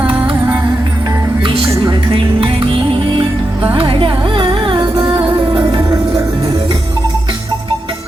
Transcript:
விஷம கண்ணனே வாடாவா.